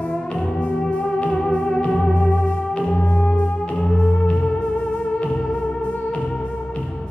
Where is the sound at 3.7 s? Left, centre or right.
Centre.